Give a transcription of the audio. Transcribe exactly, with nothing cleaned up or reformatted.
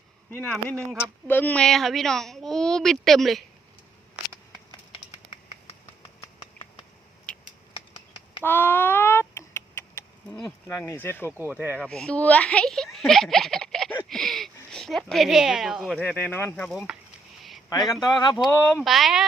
มีน้ำนิดนึงครับ เบิ้งแม่ค่ะพี่น้องอู้บิดเต็มเลย ป๊อด อืมร่างนี้เซ็ตโกโก้แท้ครับผม สวย เซ็ตเท่ๆแล้ว โกโก้แท้แน่นอนครับผม ไปกันต่อครับผม ไปฮะ